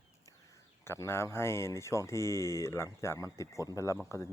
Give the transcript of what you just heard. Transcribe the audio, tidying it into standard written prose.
กัดน้ำให้ในช่วงที่หลังจากมันติดผลไปแล้วมันก็จะ